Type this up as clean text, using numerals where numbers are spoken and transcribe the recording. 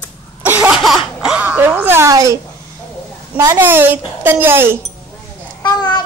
Đúng rồi. Nói đi, tên gì?